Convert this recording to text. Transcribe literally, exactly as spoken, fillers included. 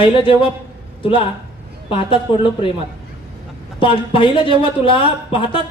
पाहिलं जेव्हा तुला पाहताच पडलो प्रेमात. पा- पाहिलं जेव्हा तुला पाहताच.